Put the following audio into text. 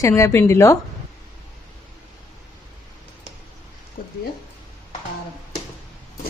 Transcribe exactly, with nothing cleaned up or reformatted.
శనగపిండిలో కొద్దిగా కారం.